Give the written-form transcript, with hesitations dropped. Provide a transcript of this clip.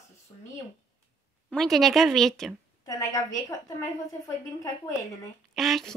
Sumiu? Mãe, tá na gaveta. Tá na gaveta, mas você foi brincar com ele, né? Ah, sim.